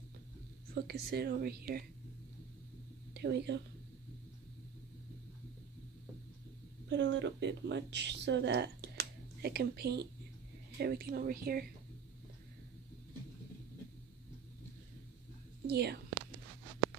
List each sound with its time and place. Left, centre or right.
0.8 s speech: right
3.2 s speech: right
6.9 s speech: right
15.6 s speech: right